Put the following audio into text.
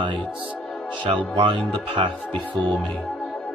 Shall wind the path before me.